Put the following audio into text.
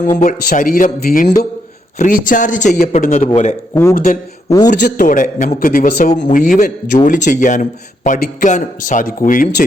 ഉറങ്ങുമ്പോൾ ശരീരം വീണ്ടും റീചാർജ് ചെയ്യപ്പെടുന്നത് പോലെ കൂടുതൽ ഊർജത്തോടെ നമുക്ക് ദിവസവും മുഴുവൻ ജോലി ചെയ്യാനും പഠിക്കാനും സാധിക്കുകയും ചെയ്യും.